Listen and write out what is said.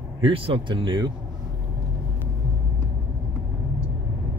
Here's something new.